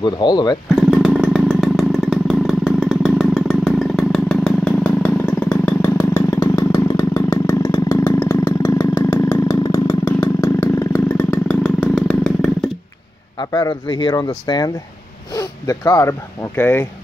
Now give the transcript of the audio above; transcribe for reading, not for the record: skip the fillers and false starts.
Good hold of it. Apparently here on the stand, the carb, okay,